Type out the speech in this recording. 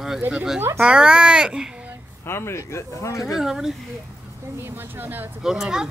All right, Pepe. All right. Harmony, Harmony. Come here, Harmony. Me and Montreal know it's a boy. Hold Harmony.